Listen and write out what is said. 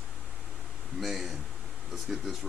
Man, let's get this.